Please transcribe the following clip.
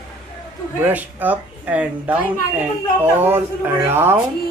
Brush up and down and all around.